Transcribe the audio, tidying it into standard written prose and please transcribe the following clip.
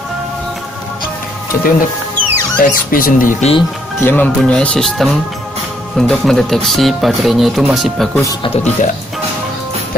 Jadi untuk HP sendiri, dia mempunyai sistem untuk mendeteksi baterainya itu masih bagus atau tidak.